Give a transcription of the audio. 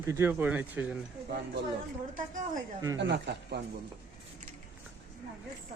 Video করে নিচ্ছি ওই জন্য। পান বললো। না থাক, পান বন্ধ।